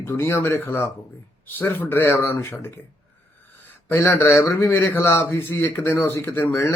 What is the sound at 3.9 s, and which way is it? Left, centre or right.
A man's voice, left.